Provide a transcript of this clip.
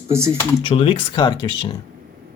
Специфічні. Чоловік з Харківщини.